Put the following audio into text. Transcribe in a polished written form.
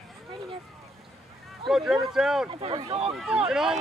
Go, Germantown. Get on.